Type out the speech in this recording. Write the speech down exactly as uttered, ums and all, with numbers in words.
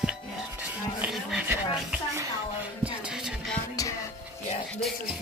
Yeah. I really run Sunny all over the country. You gotta get. Yeah, this is.